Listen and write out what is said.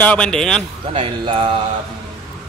Cơ bên điện anh? Cái này là.